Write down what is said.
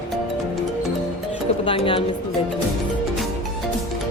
Şu kapıdan gelmesini bekliyoruz.